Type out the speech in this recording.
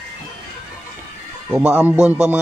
Umaambon pa mga